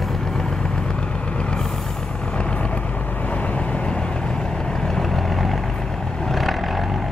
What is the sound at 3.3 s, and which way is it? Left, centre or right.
Vehicle, left.